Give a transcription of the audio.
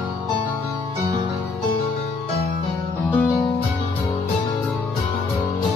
(no speech)